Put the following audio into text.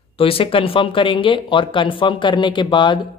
तो इसे कंफर्म करेंगे और कंफर्म करने के बाद